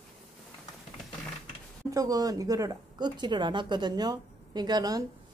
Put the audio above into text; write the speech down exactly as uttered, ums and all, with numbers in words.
한쪽은 이거를 꺾지를 않았거든요. 그러니까는.